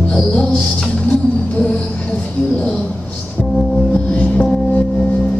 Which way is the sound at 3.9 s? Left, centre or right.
Left.